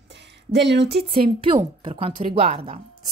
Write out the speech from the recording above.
Delle notizie in più per quanto riguarda